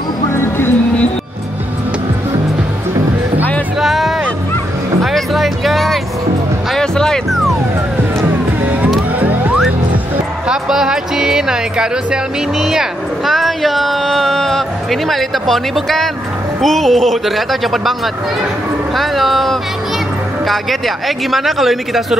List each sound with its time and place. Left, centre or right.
0.3 s music: left
3.8 s music: centre
9.2 s music: right
10.5 s music: centre
12.5 s a sound: centre
16.6 s speech: centre